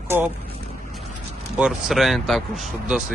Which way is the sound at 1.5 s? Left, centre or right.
Centre.